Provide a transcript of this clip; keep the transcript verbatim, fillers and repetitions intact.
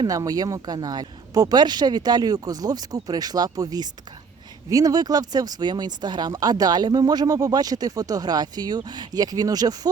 На моєму каналі. По-перше, Віталію Козловську прийшла повістка. Він виклав це в своєму інстаграм. А далі ми можемо побачити фотографію, як він уже в